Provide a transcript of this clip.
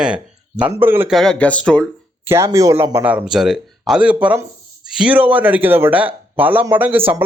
நண்பர்களுக்காக guest role, cameo எல்லாம் பண்ண ஆரம்பித்தார். அதுக்கப்புறம் ஹீரோவாக நடிக்கிறதை விட பல மடங்கு சம்பளம்.